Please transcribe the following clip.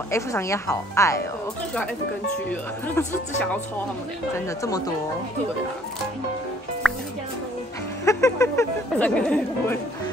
F 桑也好爱哦。我最喜欢 F 跟 G 了，就只想要抽他们俩。真的这么多？对啊。整个会。